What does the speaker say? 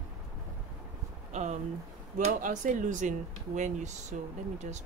Well, I'll say loosen when you sew. Let me just